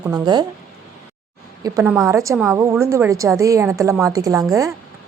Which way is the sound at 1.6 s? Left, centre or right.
Centre.